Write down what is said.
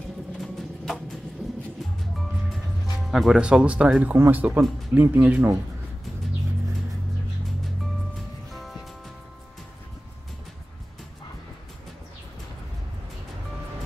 Agora é só lustrar ele com uma estopa limpinha de novo.